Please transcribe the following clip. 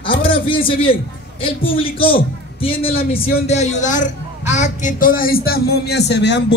Ahora fíjense bien, el público tiene la misión de ayudar a que todas estas momias se vean bonitas.